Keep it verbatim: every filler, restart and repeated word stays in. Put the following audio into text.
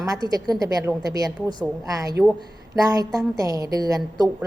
มารถที่จะขึ้นทะเบียนลงทะเบียนผู้สูงอายุได้ตั้งแต่เดือนตุ